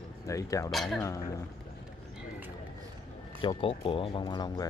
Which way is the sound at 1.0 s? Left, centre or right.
Centre.